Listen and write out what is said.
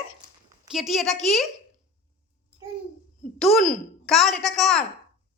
Katie, এটা কি? তুন। কার এটা, কার?